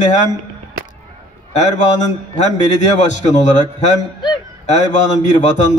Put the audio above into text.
Hem Erbaa'nın hem belediye başkanı olarak hem Erbaa'nın bir vatandaşı.